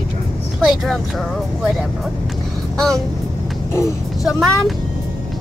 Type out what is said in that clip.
Play drums or whatever. So Mom.